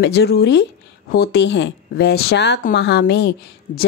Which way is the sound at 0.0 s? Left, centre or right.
Left.